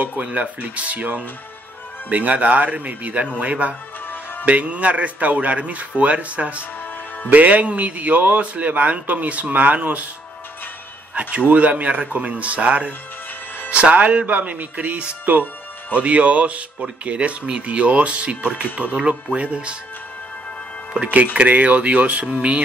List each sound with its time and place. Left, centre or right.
0.0 s speech: right
4.0 s music: left
4.5 s a man's voice: right
11.1 s a man's voice: right
21.1 s speech: right